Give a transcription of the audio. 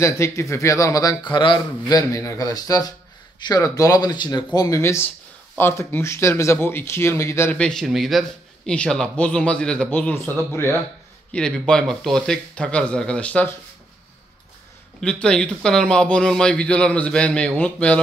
Teklif ve fiyat almadan karar vermeyin arkadaşlar. Şöyle dolabın içinde kombimiz, artık müşterimize bu 2 yıl mı gider 5 yıl mı gider? İnşallah bozulmaz. İleride bozulursa da buraya yine bir Baymak Duotec takarız arkadaşlar. Lütfen YouTube kanalıma abone olmayı, videolarımızı beğenmeyi unutmayalım.